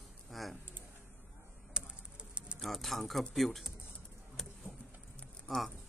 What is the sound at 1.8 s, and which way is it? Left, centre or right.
Bird, right.